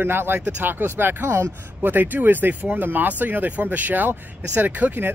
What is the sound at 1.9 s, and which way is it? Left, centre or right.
Speech, right.